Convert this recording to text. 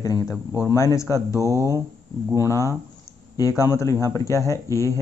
करेंगे तब, और माइनस का 2 गुणा ए का मतलब यहाँ पर क्या है, ए है।